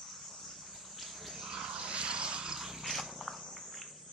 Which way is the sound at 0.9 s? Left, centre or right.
Centre.